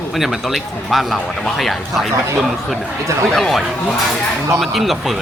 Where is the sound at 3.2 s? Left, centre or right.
Centre.